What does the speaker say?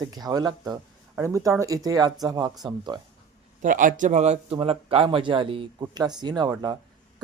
ते घ्यावं लागतं. आणि मित्रांनो, इथे आजचा भाग संपतोय. तर आजच्या भागात तुम्हाला काय मजा आली, कुठला सीन आवडला?